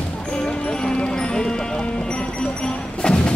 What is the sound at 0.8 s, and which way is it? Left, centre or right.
Music, centre.